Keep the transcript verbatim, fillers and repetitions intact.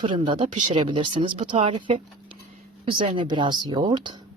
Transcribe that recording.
Fırında da pişirebilirsiniz bu tarifi. Üzerine biraz yoğurt.